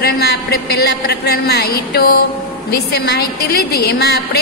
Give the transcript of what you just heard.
આપણે પહેલા પ્રકરણમાં ઈંટો વિશે માહિતી લીધી. એમાં આપણે